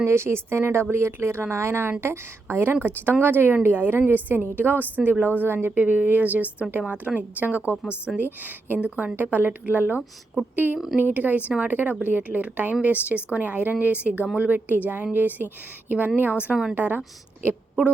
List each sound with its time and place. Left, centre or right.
0.0 s a woman's voice: right